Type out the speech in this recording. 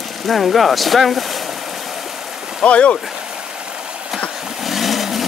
Dai un gas, dai un gas. Oh, io!